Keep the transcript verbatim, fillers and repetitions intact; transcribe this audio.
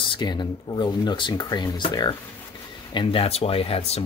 Skin and real nooks and crannies there. And that's why it had some